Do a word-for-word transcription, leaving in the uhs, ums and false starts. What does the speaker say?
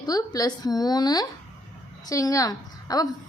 Plus மூணு, சரிங்களா? அப்போ.